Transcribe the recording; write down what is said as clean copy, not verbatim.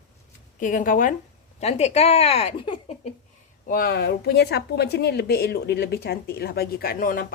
Okey kawan-kawan. Cantik kan? Wah, rupanya sapu macam ni lebih elok, dia lebih cantik lah bagi Kak Noh nampak.